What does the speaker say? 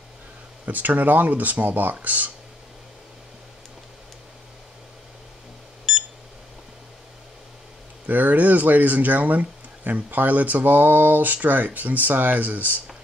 Let's turn it on with the small box. There it is, ladies and gentlemen, and pilots of all stripes and sizes.